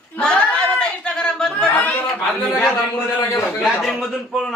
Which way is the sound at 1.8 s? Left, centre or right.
Left.